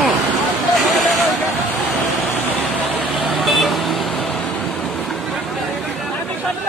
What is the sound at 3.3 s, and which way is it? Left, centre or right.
Vehicle, centre.